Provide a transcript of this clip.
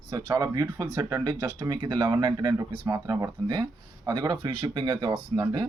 So చాలా beautiful set అండి. Just మీకు ఇది 1199 రూపీస్ మాత్రమే పడుతుంది. అది కూడా ఫ్రీ షిప్పింగ్ అయితే వస్తుందండి.